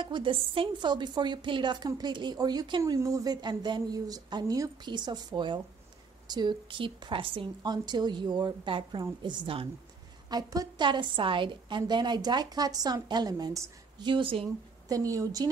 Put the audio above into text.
With the same foil before you peel it off completely, or you can remove it and then use a new piece of foil to keep pressing until your background is done. I put that aside and then I die cut some elements using the new Gina.